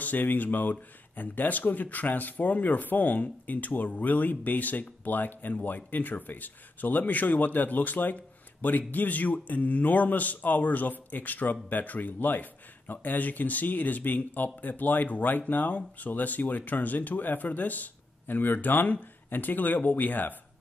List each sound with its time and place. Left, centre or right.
0.0 s speech: left